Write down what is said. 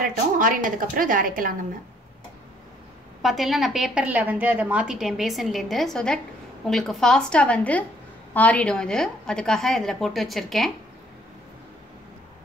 ஆறட்டும். ஆறினதுக்கப்புறம் இதை அரைக்கலாம் நம்ம. பார்த்தீங்கன்னா நான் பேப்பரில் வந்து அதை மாற்றிட்டேன் பேசன்லேருந்து, ஸோ that உங்களுக்கு ஃபாஸ்ட்டாக வந்து ஆறிடும் இது. அதுக்காக இதில் போட்டு வச்சுருக்கேன்.